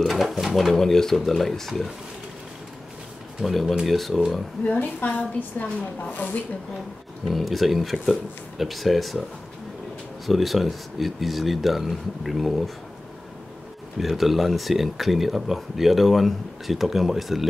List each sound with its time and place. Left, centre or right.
0.0 s speech: centre
3.3 s speech: centre
4.6 s a woman's voice: left
7.2 s speech: centre
10.2 s speech: centre
13.9 s speech: centre